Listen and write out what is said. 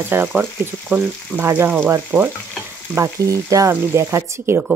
নাড়াচাড়া কর কিছুক্ষণ ভাজা হওয়ার পর বাকিটা আমি দেখাচ্ছি কীরকম।